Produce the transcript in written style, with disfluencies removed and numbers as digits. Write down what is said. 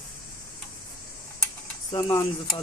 Zamanınızı fazla.